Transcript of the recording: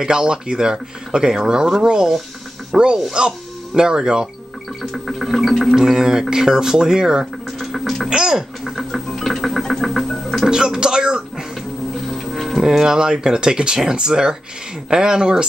I got lucky there. Okay, remember to roll. Roll up! There we go. Yeah, careful here. Eh. Jump tire! Yeah, I'm not even gonna take a chance there. And we're